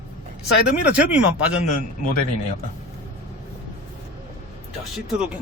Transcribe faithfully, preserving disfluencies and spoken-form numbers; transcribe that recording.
사이드미러 접이만 빠졌는 모델이네요. 자, 시트도.